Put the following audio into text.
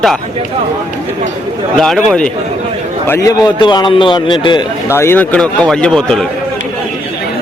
ഇതാണ് പോരി. വലിയ പോത്ത് വേണമെന്ന് പറഞ്ഞിട്ട് ദാ ഈ നിൽക്കണൊക്കെ വലിയ പോത്തുകൾ.